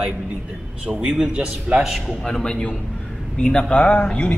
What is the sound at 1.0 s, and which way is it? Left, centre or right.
Speech, centre.